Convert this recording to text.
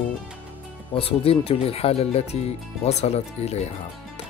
وصدمت للحالة التي وصلت إليها.